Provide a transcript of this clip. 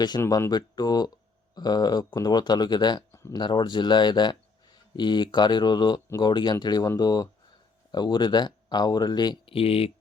Location ಬಂದುಬಿಟ್ಟು ಕುಂದಗೋಳ ತಾಲೂಕಿದೆ, ಧಾರವಾಡ ಜಿಲ್ಲೆ ಇದೆ. ಈ ಕಾರ್ ಇರೋದು ಗೌಡಗಿ ಅಂತೇಳಿ ಒಂದು ಊರಿದೆ. ಆ ಊರಲ್ಲಿ ಈ.